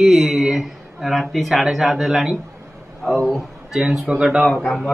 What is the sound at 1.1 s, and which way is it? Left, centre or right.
Speech, centre.